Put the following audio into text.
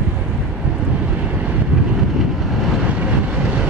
(no speech)